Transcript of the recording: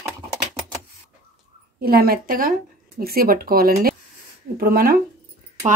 ఇలా మెత్తగా మిక్సీ పట్టుకోవాలండి. ఇప్పుడు మనం